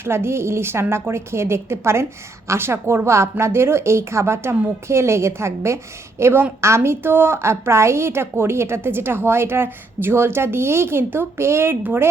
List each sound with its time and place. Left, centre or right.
0.0 s a woman's voice: right
11.8 s a woman's voice: right